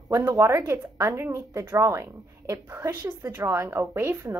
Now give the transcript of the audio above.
When the water gets underneath the drawing, it pushes the drawing away from the